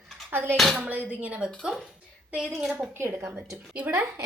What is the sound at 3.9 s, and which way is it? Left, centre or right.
Speech, right.